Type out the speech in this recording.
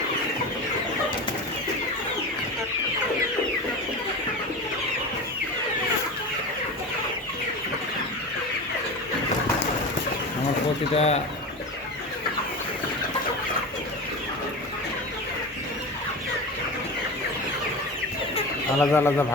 আমার প্রতিটা আলাদা আলাদা।